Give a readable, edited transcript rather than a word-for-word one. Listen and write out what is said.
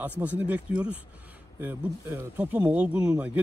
Açmasını bekliyoruz. Bu toplama olgunluğuna.